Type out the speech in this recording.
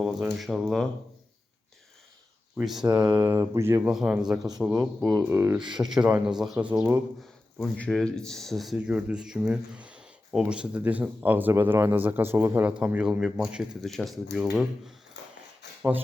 Olacaq inşallah. Bu isə bu Yevlax rayonuna zakaz olub, bu Şəki rayonuna zakaz olub. Bunker iç hissəsi gördüyünüz kimi, o birisi də deyəsən Ağcabədi rayonuna zakaz olub, hələ tam yığılmayıb, maketidir, kəsilib yığılıb.